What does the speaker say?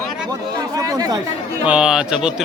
3250। ও আচ্ছা, 32।